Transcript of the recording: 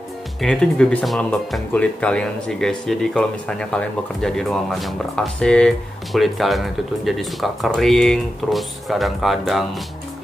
Ini tuh juga bisa melembabkan kulit kalian sih guys. Jadi kalau misalnya kalian bekerja di ruangan yang ber-AC, kulit kalian itu tuh jadi suka kering, terus kadang-kadang